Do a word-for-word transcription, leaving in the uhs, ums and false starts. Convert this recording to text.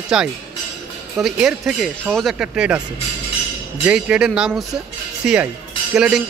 চাই। তবে এর থেকে সহজ একটা ট্রেড আছে, যেই ট্রেডের নাম হচ্ছে সিআই, ক্লেডিং।